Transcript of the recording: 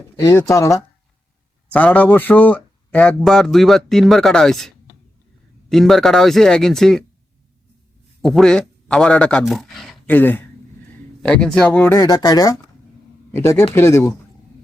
এই যে চারাটা অবশ্য একবার, দুইবার, তিনবার কাটা হয়েছে, তিনবার কাটা হয়েছে। 1 ইঞ্চি উপরে আবার এটা কাটবো। এই যে 1 ইঞ্চি উপরে এটা কাটা, এটাকে ফেলে দেবো।